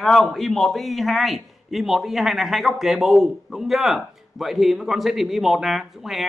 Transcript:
Không? Y1 với Y2, Y1 với Y2 là hai góc kề bù, đúng chưa? Vậy thì mấy con sẽ tìm Y1 nè, Dũng Hè.